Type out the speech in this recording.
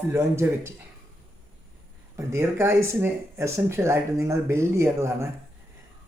ലോഞ്ചവിറ്റി. അപ്പോൾ ദീർഘായുസിന് എസൻഷ്യലായിട്ട് നിങ്ങൾ ബിൽഡ് ചെയ്യേണ്ടതാണ്.